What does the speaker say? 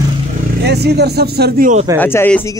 AC इधर सब सर्दी होता है। अच्छा, एसी की।